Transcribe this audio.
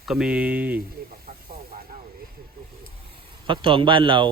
ก็มี นี่บักฟักทองบ้านเฮาเลย ฟักทองบ้านเรา